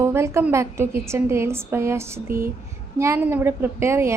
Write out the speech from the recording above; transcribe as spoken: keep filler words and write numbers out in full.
Welcome back to Kitchen Tales by Aswathy. ഞാനിന്നിവിടെ prepare ചെയ്യാൻ.